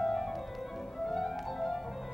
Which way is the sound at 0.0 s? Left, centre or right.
Centre.